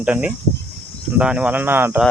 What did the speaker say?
అండి. దాని వలన.